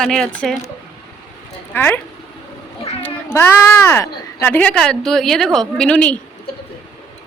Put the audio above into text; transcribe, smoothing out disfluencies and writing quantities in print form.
কানের আছে। আর বা রাধিকা का ये देखो, বিনুনি।